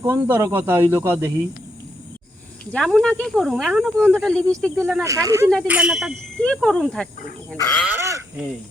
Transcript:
কোন তর কথা হইল ক দেখি। যাবো না কি করুম, এখনো পর্যন্ত একটা লিপস্টিক দিলে না, শাড়ি কিনা দিলে না, তা কি করুম থাকবে এখানে? এই।